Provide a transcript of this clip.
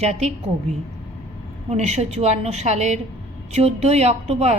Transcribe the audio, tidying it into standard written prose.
আন্তর্জাতিক কবি। 1954 সালের 14ই অক্টোবর।